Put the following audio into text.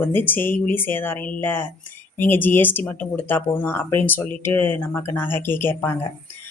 வந்து செய்கூலி சேதாரம் இல்லை, நீங்கள் ஜிஎஸ்டி மட்டும் கொடுத்தா போதும் அப்படின்னு சொல்லிட்டு நமக்கு நகைக்கு கேட்பாங்க.